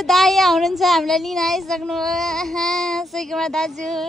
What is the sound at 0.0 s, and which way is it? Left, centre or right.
Speech, centre.